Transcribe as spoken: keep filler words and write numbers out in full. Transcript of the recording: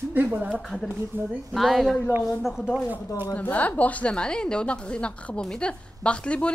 Shunday bolani qadriga yetmadik. Mayli. Iloyo ilovanda, xudoyo xudovanda. Nima, boshlamani endi, unaqa unaqa qilib bo'lmaydi. Baxtli bo'ling.